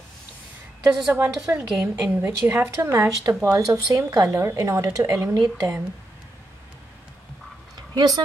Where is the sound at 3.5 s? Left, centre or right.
Right.